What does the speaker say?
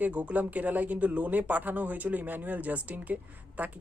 গোকুলাম কেরালায় কিন্তু লোনে পাঠানো হয়েছিল ইম্যানুয়েল জাস্টিনকে, তাকে।